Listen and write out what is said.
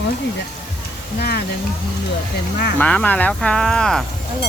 สิเนี่ยหน้าเนี่ยเหลือเต็มหน้า มาแล้วค่ะ ฮัลโหล